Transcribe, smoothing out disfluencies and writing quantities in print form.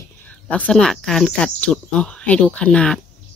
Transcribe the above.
ลักษณะการกัดจุดเนาะให้ดูขนาด